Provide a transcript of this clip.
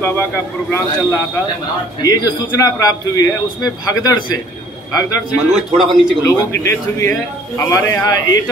बाबा का प्रोग्राम चल रहा था। ये जो सूचना प्राप्त हुई है उसमें भगदड़ से मनोज थोड़ा नीचे लोगों की डेथ हुई है। हमारे यहाँ।